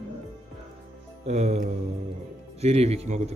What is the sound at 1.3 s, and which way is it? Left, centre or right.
Speech, right.